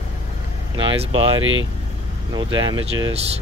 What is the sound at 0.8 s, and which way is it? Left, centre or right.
Speech, centre.